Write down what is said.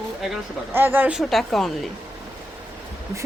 1100 টাকা। 1100 টাকা অনলি।